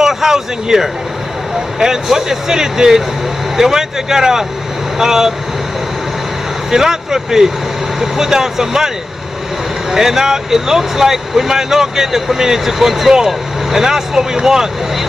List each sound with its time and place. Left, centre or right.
0.0 s speech: centre
6.7 s speech: centre